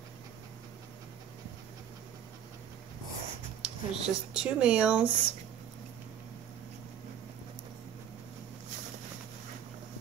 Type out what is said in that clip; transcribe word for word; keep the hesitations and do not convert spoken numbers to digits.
There's just two males.